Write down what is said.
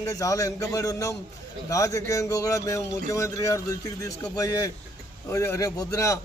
చాలా వెనుకబడి ఉన్నాం. రాజకీయంగా కూడా మేము ముఖ్యమంత్రి గారి దృష్టికి తీసుకుపోయి రేపు పొద్దున.